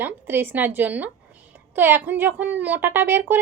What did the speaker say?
তৃষ্ণার জন্য। তো এখন যখন মোটাটা বের করে।